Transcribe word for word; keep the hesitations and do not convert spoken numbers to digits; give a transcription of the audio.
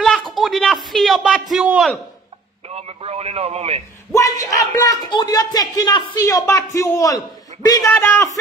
Black hood in a fear batty hole. No, me brown, you know, mommy. When a black hood you take in a fear batty hole, bigger than.